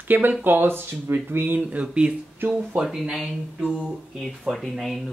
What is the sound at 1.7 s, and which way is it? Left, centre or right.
Speech, right.